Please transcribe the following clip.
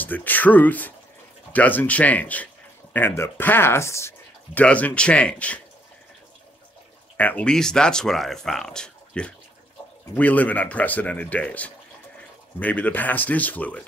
The truth doesn't change, and the past doesn't change. At least that's what I have found. We live in unprecedented days. Maybe the past is fluid.